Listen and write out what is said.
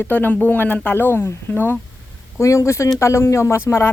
Ito ng bunga ng talong, no? Kung yung gusto niyo talong nyo, mas marami.